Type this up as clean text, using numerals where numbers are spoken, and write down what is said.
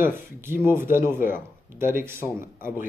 9. Guimauve d'Hanover d'Alexandre.